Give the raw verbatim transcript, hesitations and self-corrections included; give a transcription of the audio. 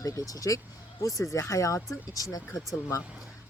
Geçecek. Bu sizi hayatın içine katılma,